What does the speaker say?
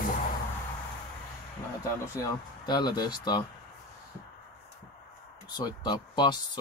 Lähdetään tosiaan tällä testaa soittaa basso.